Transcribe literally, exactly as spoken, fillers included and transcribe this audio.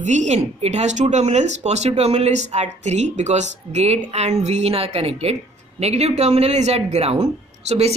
V in, it has two terminals. Positive terminal is at three because gate and V in are connected. Negative terminal is at ground. So basically